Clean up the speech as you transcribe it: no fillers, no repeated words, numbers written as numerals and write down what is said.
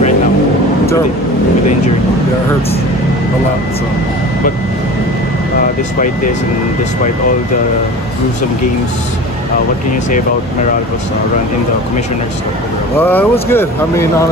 Right now? Terrible. With the injury? Yeah, it hurts a lot. So. But despite this and despite all the gruesome games, what can you say about Meralco's run in the Commissioner's Cup overall? It was good. I mean,